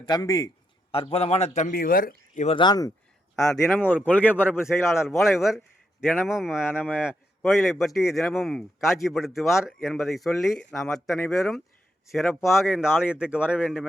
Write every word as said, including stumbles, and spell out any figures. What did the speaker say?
தம்பி, அற்புதமான தம்பி இவர். இவர்தான் தினமும் ஒரு கொள்கை பரப்பு செயலாளர் போல இவர் தினமும் நம்ம கோயிலை பற்றி தினமும் காட்சிப்படுத்துவார் என்பதை சொல்லி நாம் அத்தனை பேரும் சிறப்பாக இந்த ஆலயத்துக்கு வர வேண்டும்.